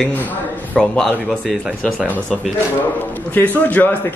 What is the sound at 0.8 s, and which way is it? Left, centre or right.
Speech, centre.